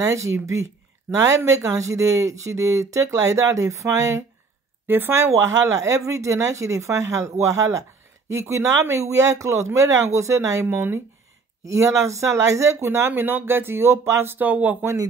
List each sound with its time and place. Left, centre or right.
0.0 s speech: right
4.8 s speech: right
5.1 s speech: right
10.7 s speech: right
11.6 s speech: right
12.8 s speech: right
14.0 s speech: right
14.3 s speech: right